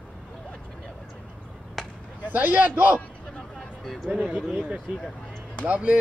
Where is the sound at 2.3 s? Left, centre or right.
Right.